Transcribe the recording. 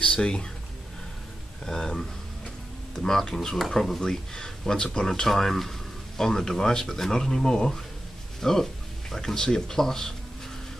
See, the markings were probably once upon a time on the device, but they're not anymore. Oh, I can see a plus.